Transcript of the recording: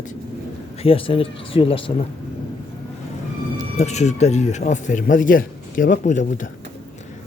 Hıyar, seni kızıyorlar sana. Bak çocuklar yiyor. Aferin. Hadi gel. Gel bak burada burada.